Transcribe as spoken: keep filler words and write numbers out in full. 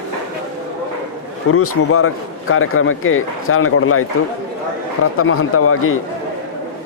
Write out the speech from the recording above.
ಉರೂಸ್ ಮುಬಾರಕ್ ಕಾರ್ಯಕ್ರಮಕ್ಕೆ ಚಾಲನೆ ಕೊಡಲಾಯಿತು. ಪ್ರಥಮ ಹಂತವಾಗಿ.